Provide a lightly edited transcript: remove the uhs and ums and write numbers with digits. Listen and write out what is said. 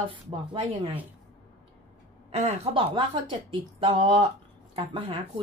บอกว่ายังไง เขาบอกว่าเขาจะติดต่อกลับมาหาคุณ